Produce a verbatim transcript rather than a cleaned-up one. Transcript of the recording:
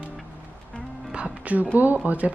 밥 주고 어제.